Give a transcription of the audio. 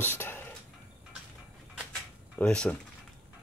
Listen.